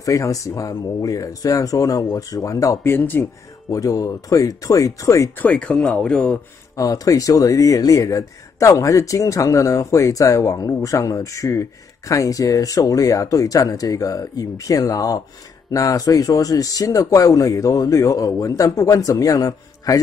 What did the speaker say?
非常喜欢魔物猎人，虽然说呢，我只玩到边境，我就退坑了，我就退休的猎人，但我还是经常的呢会在网络上呢去看一些狩猎啊、对战的这个影片了啊。那所以说是新的怪物呢也都略有耳闻，但不管怎么样呢，还是。